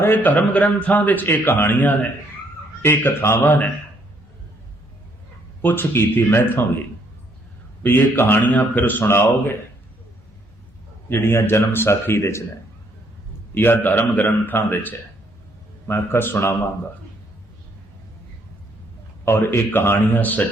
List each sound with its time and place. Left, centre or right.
0.0 s a man's voice: left
5.6 s a man's voice: left
7.8 s a man's voice: left
11.1 s speech: left
13.5 s a man's voice: left
19.2 s a man's voice: left